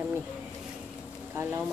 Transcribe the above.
Ni. Kalau.